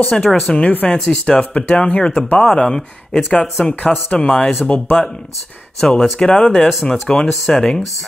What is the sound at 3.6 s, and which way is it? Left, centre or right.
Speech, left.